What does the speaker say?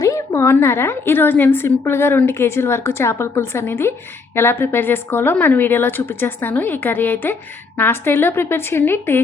బాగున్నారా? ఈరోజు నేను సింపుల్గా 2 కేజీల వరకు చేపల పులుసు అనేది ఎలా ప్రిపేర్ చేసుకోవాలో మన వీడియోలో చూపించేస్తాను. ఈ కర్రీ అయితే నా స్టైల్లో ప్రిపేర్ చేయండి. టేస్ట్.